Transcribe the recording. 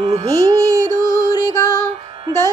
হি Durga.